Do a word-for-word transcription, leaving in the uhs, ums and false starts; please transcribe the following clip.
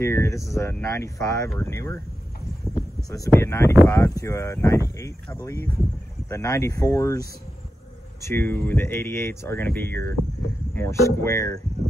Here, this is a ninety-five or newer. So this would be a ninety-five to a ninety-eight, I believe. The ninety-fours to the eighty-eights are gonna be your more square.